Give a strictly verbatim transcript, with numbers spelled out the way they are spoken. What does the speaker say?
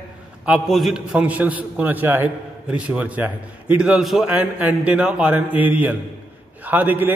Opposite functions कोणाचे आहेत? रिसिव्हरचे आहेत. It is also an antenna or an aerial. हा देखील.